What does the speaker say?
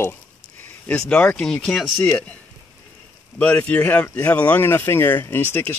It's dark and you can't see it. But if you have a long enough finger and you stick it